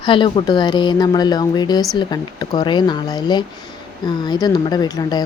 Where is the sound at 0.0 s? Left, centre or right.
Centre.